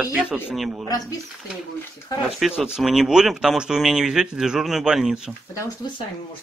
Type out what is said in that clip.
Расписываться не буду. Расписываться не будете. Хорошо. Расписываться мы не будем, потому что вы меня не везете в дежурную больницу. Потому что вы сами можете.